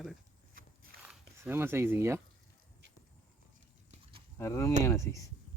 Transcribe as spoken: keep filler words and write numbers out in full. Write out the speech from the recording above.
செம சைஸுங்கய்யா, அருமையான சைஸ்.